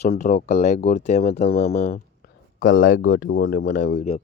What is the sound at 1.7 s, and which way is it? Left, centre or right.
Speech, left.